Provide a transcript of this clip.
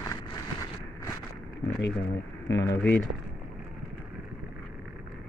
Aí, galera, maravilha.